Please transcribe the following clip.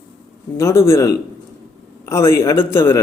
நடுவிரல், அதை அடுத்த விரல்.